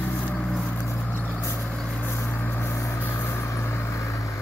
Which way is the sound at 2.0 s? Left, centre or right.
Left.